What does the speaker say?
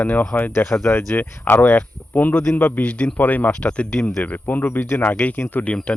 নেওয়া হয়। দেখা যায় যে আরও 15 দিন বা 20 দিন পরে এই মাছটাতে ডিম দেবে। 15-20 দিন আগেই কিন্তু ডিমটা।